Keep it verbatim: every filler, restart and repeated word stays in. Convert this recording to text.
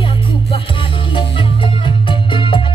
Aku bahagia.